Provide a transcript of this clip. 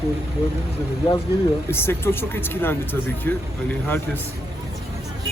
Gördüğünüz gibi yaz geliyor. Sektör çok etkilendi tabii ki. Hani herkes.